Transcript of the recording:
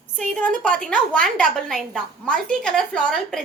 So இது வந்து பார்த்தீங்கன்னா 199 தான். Multi colour floral.